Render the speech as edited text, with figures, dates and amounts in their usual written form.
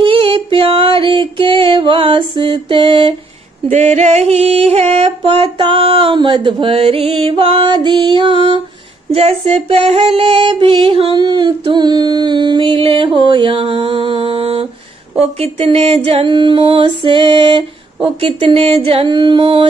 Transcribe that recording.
ही प्यार के वास्ते दे रही है पता मधभरी वादियाँ, जैसे पहले भी हम तुम मिले हो यहाँ। ओ कितने जन्मों से, ओ कितने जन्मों।